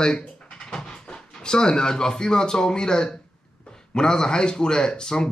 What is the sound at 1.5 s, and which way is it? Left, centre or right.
Speech, centre.